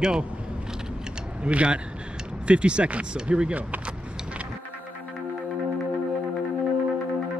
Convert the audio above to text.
Go. And we've got 50 seconds, so here we go.